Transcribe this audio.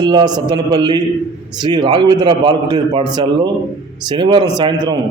జిల్లా సత్తెనపల్లి శ్రీ రాఘవేంద్ర బాలకుటీర్ పాఠశాలలో శనివారం సాయంత్రం.